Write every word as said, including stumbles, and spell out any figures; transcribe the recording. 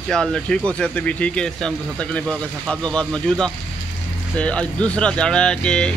क्या हाल है? ठीक हो? सेहत भी ठीक है? इस टाइम तुस तकने पे असां खादिमाबाद मौजूद हाँ ते अज दूसरा ध्याड़ा है कि।